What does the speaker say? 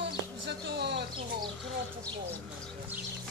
Зато того укропу повно.